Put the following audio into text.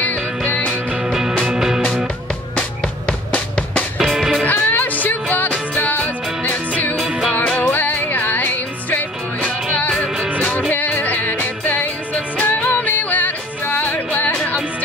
You think? When I shoot for the stars, but they're too far away. I aim straight for your heart, but don't hit anything. So tell me where to start when I'm